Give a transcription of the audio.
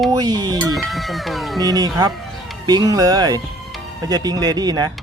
ย ชมพู นี่ครับ pink เลย ไม่ใช่ Pink Lady นะ